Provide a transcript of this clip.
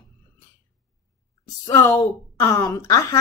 So I